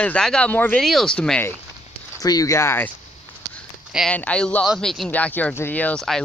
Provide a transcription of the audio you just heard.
I got more videos to make for you guys. And I love making backyard videos. I